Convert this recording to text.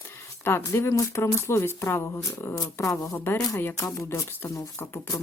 Так, дивимось промисловість правого берега, яка буде обстановка по промисловості.